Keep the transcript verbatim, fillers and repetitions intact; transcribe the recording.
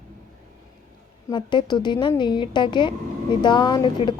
ಮತ್ತು ತುದಿನ ನೀಟಾಗಿ ನಿಧಾನಕ್ಕೆ ಹಿಡ್ಕೊಂಡು.